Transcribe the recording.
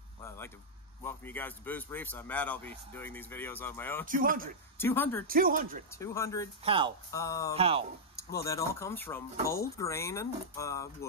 Well, I'd like to welcome you guys to Booze Briefs. I'm Matt. I'll be doing these videos on my own. 200. 200. 200. 200. How? How? Well, that all comes from bold grain and wood.